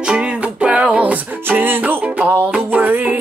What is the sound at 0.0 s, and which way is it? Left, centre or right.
Music, centre.